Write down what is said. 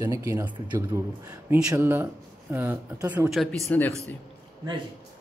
نه کېناستو، جګ جوړو ان شاء الله. تاسو نو چا پیس نه دی اخیستی؟ نه جی.